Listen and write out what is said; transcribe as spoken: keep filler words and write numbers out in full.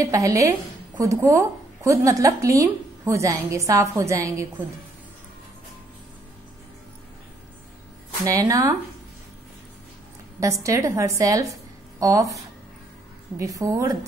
पहले खुद को खुद मतलब क्लीन हो जाएंगे, साफ हो जाएंगे खुद। Naina dusted herself off before.